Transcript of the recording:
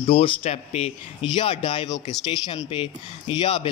Door step पे या Daewoo के स्टेशन पे या।